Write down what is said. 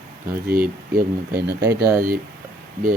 તો હજી એક મકાઈના કાઢ્યા, હજી બે.